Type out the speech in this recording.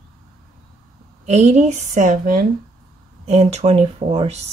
87 and 24